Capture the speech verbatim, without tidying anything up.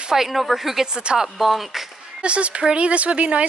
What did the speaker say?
Fighting over who gets the top bunk. This is pretty. This would be nice.